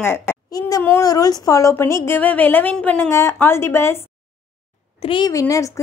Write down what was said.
இந்த 3 rules follow பண்ணி give அவேல win பண்ணுங்கள். All the best. 3 வின்னர்ஸ்க்கு.